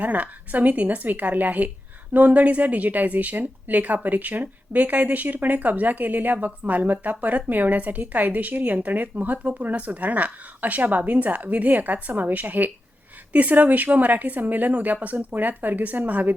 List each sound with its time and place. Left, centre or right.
0.0 s a woman's voice: right